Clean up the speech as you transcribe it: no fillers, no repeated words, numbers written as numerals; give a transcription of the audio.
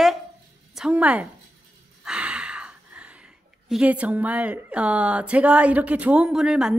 정말 이게 정말 제가 이렇게 좋은 분을 만나.